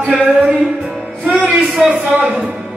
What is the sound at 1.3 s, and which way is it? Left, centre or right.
Speech, centre.